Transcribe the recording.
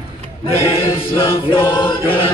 És la flor que